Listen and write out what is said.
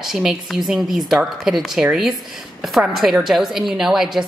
She makes using these dark pitted cherries from Trader Joe's. And you know, I just